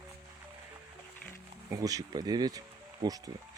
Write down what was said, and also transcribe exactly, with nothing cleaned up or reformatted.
Горщик П дев'ять коштує.